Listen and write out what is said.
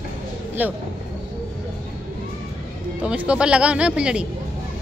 लो तुम इसके ऊपर लगाओ ना फुलझड़ी।